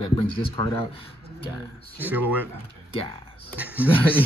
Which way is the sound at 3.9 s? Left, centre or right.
Centre.